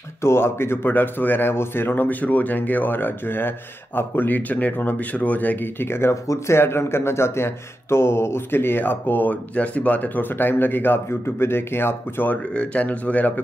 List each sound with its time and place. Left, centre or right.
0.2 s speech: left
12.5 s speech: centre